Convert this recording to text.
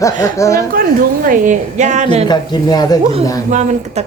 ลางคนถุงไอ้ยานั่น กินคักกินยาได้กินยา ว่ามันตะ